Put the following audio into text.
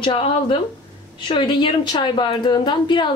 Ocağa aldım. Şöyle yarım çay bardağından biraz